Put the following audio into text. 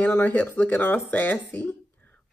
Hand on her hips looking all sassy.